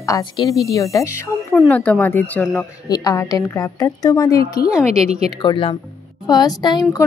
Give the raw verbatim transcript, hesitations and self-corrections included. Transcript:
আজকের ভিডিওটা সম্পূর্ণ তোমাদের জন্য। এই আর্ট অ্যান্ড ক্রাফটটা তোমাদেরকেই আমি ডেডিকেট করলাম। First time.